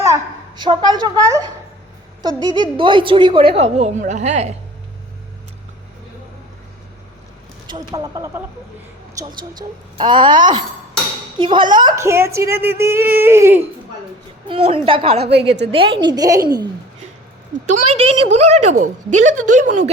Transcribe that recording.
সকাল সকাল তো দিদির দই চুরি করে খাবো আমরা। হ্যাঁ চল, পালা পালা পালা পালা, চল চল চল। আহ কি ভালো খেয়েছি রে দিদি, মনটা খারাপ হয়ে গেছে। দেয়নি দেয়নি, তোমায় দেয়নি, বুনুরে দেবো, দিলে তো দুই বুনুকে।